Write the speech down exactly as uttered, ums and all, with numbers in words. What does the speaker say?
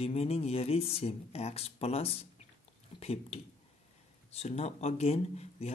Remaining here is same, x plus fifty. So now again we have.